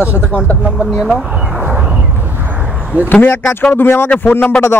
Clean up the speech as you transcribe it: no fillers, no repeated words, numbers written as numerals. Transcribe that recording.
তার সাথে contact number নিয়ে নাও। তুমি এক কাজ করো, তুমি আমাকে ফোন নাম্বারটা দাও।